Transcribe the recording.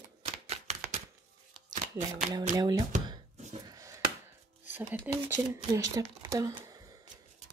Leu, leu, leu, leu. Să vedem ce ne așteaptă.